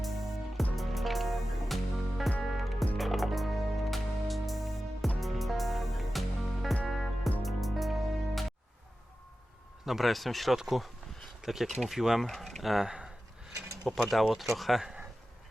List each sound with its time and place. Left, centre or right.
0.0 s music: centre
9.8 s speech: centre
12.8 s speech: centre
14.1 s speech: centre